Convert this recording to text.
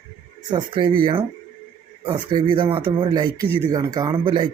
Subscribe ചെയ്യണം. Subscribe ചെയ്താൽ മാത്രം പോരാ, ലൈക്ക് ചെയ്ത് കാണും. കാണുമ്പോൾ ലൈക്ക്.